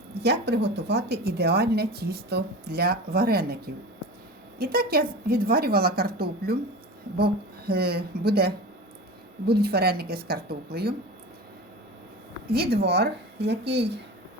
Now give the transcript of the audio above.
Як приготувати ідеальне тісто для вареників? І так я відварювала картоплю, бо будуть вареники з картоплею. Відвар, який